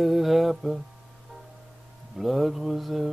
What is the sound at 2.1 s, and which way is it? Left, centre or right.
Mantra, centre.